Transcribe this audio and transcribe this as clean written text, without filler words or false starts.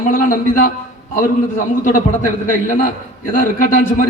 நம்மளெல்லாம் நம்பி தான் அவர் இந்த சமூகத்தோட படத்தை எடுத்துட்டா, இல்லைன்னா ஏதாவது ரெக்கார்ட் டான்ஸ் மாதிரி.